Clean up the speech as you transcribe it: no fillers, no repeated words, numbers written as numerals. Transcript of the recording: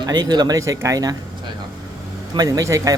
อันนี้คือเราไม่ได้ใช้ไกด์นะ ใช่ครับ ทำไมถึงไม่ใช้ไกด์?